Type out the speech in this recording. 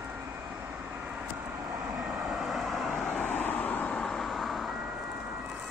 (no speech)